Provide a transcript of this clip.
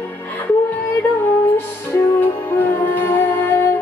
话拢想。